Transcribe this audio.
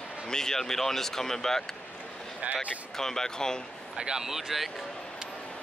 Miguel Almiron is coming back. Coming back home. I got Mudryk.